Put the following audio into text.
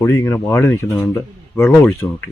കൊടി ഇങ്ങനെ വാടി നിൽക്കുന്ന കണ്ട് വെള്ളം ഒഴിച്ചു നോക്കി.